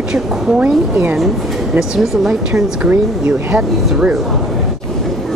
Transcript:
Put your coin in, and as soon as the light turns green, you head through.